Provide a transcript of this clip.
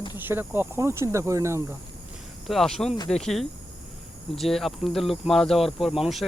কিন্তু সেটা কখনো চিন্তা করি না আমরা। তো আসুন দেখি যে আপনাদের লোক মারা যাওয়ার পর মানুষের।